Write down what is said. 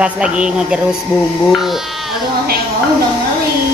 Pas lagi ngegerus bumbu. Aduh, saya ngomong udah ngeri.